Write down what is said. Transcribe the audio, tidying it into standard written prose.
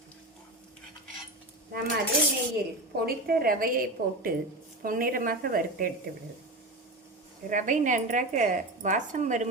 நாம் அதே நெய்யில் பொடித்த ரவையை போட்டு பொன்னிறமாக வறுத்து எடுத்து விடுவோம். ரவை நன்றாக வாசம் வரும்.